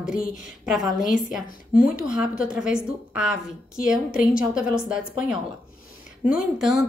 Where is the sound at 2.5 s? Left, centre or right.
Centre.